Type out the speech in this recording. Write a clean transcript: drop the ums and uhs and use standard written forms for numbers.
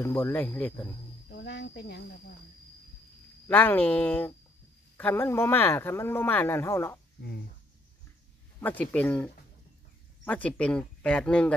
บนเลยเลขตัวนี้ ตัวล่างเป็นหยังล่ะพ่อ ล่างนี่ คันมันบ่มา คันมันบ่มานั่นเฮาเนาะ มันสิเป็น 81 ก็